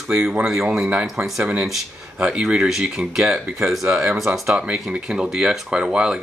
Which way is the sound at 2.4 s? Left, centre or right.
Centre.